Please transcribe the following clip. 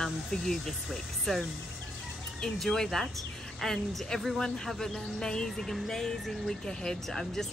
for you this week. So enjoy that, and everyone have an amazing, amazing week ahead. I'm just